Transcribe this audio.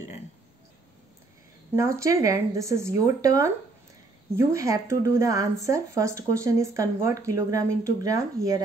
Now children, this is your turn. You have to do the answer. First question is convert kilogram into gram. Here